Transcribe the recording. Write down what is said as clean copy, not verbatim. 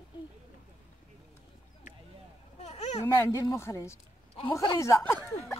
اليوم عندي المخرج، مخرجه.